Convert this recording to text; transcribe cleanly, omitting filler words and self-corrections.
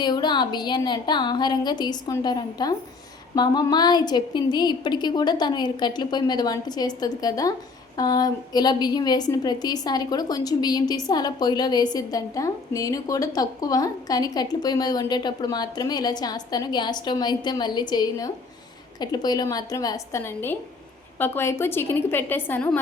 దేవుడు ఆ బియ్యాన్ని అంట ఆహారంగా తీసుకుంటారంట. మా అమ్మమ్మ చెప్పింది, ఇప్పటికీ కూడా తను కట్టెల పొయ్యి మీద వంట చేస్తుంది కదా, ఇలా బియ్యం వేసిన ప్రతిసారి కూడా కొంచెం బియ్యం తీసి అలా పొయ్యిలో వేసిద్దంట. నేను కూడా తక్కువ, కానీ కట్టెల పొయ్యి మీద వండేటప్పుడు మాత్రమే ఇలా చేస్తాను. గ్యాస్ స్టవ్ అయితే మళ్ళీ చేయను, కట్టెల పొయ్యిలో మాత్రం వేస్తానండి. ఒకవైపు చికెన్కి పెట్టేశాను.